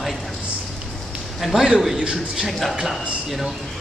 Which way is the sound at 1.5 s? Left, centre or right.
Right.